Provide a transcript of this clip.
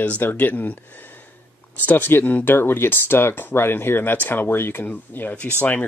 Is they're getting stuff's getting dirt would get stuck right in here, and that's kind of where you can, you know, if you slam your